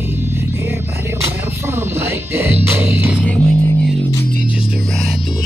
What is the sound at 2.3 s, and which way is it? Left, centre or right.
Music, right.